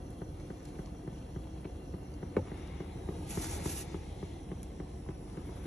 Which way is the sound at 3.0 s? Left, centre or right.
Centre.